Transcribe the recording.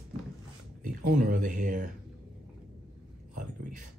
The owner of the hair a lot of grief.